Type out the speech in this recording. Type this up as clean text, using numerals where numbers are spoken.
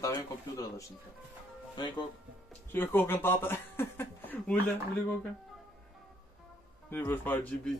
Ta vjen kompjuter dhe shife. Me një kokë. Shife kokën tate. Ule, ule kokën. Një për farë GB.